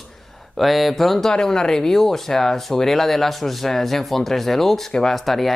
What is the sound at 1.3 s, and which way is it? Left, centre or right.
Speech, centre.